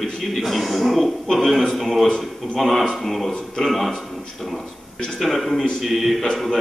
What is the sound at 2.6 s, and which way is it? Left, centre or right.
A man's voice, centre.